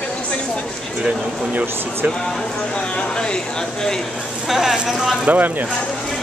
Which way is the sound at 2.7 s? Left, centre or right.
Centre.